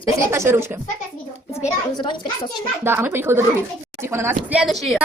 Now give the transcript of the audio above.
Зацініть наші ручки. И теперь зато они теперь с сосочкой. Да, а ми поїхали до других. Всіх ананас. Следующий.